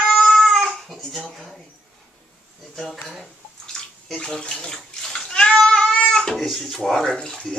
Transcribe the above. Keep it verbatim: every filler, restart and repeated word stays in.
It's okay. It's okay. It's okay. It's just water.